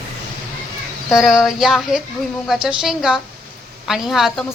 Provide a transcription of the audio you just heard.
तर या आहेत भुईमुगाच्या शेंगा आणि हा आता.